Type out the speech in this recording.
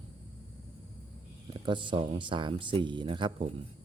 แล้วก็ 2 3 4 นะครับผม